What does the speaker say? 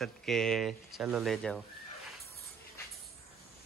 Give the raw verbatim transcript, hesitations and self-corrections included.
के चलो ले जाओ।